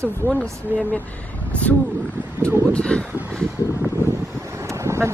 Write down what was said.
Zu wohnen, das wäre mir zu tot. Man